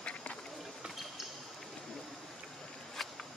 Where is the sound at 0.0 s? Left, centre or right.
Left.